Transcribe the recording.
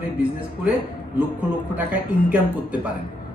Business করে লক্ষ লক্ষ টাকা income করতে পারেন।